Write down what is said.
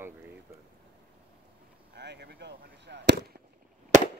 Hungry, but. All right, here we go, 100 shots.